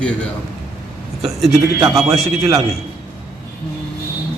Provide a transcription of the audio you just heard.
দিয়ে দেওয়া হবে। এর জন্য কি টাকা পয়সা কিছু লাগে?